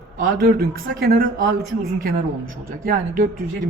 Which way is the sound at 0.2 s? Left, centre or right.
Right.